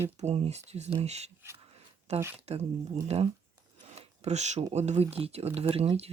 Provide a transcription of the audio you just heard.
Повністю знищить. Так і так буде. Прошу, одведіть, одверніть.